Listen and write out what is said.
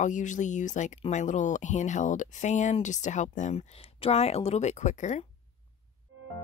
I'll usually use like my little handheld fan just to help them dry a little bit quicker.